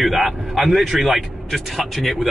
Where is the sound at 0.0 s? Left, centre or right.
Centre.